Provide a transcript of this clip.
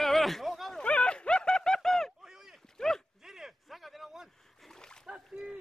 No, cabrón. Oye, oye. Jerry, sácatela, weón.